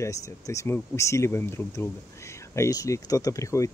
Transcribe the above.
Счастья. То есть мы усиливаем друг друга. А если кто-то приходит